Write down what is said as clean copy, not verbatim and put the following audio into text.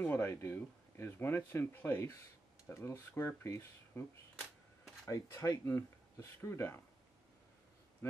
What I do is when it's in place, that little square piece, oops, I tighten the screw down.